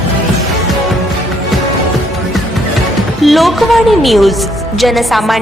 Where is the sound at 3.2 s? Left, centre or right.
Centre.